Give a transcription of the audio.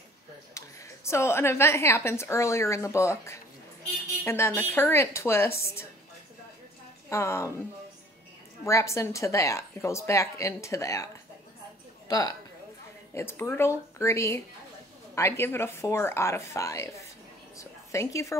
So an event happens earlier in the book, and then the current twist wraps into that. It goes back into that. But it's brutal, gritty. I'd give it a 4 out of 5. So thank you for